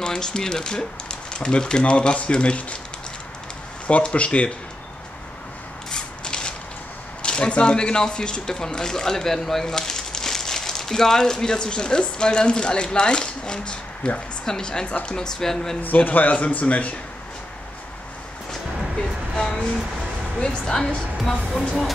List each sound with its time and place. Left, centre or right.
0.0 s speech: centre
3.8 s speech: left
5.9 s a sound: centre
7.2 s speech: centre
15.8 s speech: left
18.5 s music: centre
20.3 s speech: centre
21.2 s speech: centre